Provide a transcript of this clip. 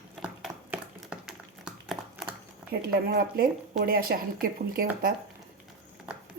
फेटल्यामुळे आपले वडे असे हलके फुलके होतात.